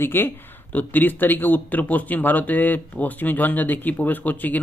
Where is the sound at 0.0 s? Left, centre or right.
Left.